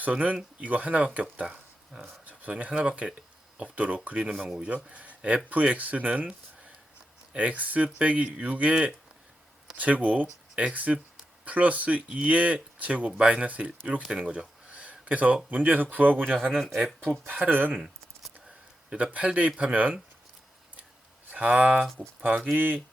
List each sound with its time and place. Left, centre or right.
0.1 s speech: right
1.5 s a sound: centre
2.5 s speech: right
4.2 s speech: centre
4.7 s speech: right
9.7 s speech: right
14.3 s a sound: right
15.4 s speech: right
16.6 s speech: centre
17.0 s speech: right
17.7 s a sound: centre
18.9 s speech: right
21.2 s speech: right
22.5 s speech: right